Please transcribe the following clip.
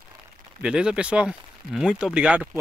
Beleza, pessoal? Muito obrigado por